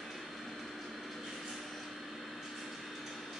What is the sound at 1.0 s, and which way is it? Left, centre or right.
Vehicle, centre.